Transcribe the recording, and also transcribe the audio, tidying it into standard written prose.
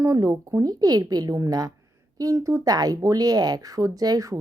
লক্ষণই টের পেলুম না। কিন্তু তাই বলে এক শয্যায়।